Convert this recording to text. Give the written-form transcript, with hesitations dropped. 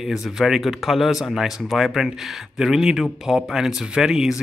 Is very good. Colors are nice and vibrant. They really do pop, and it's very easy.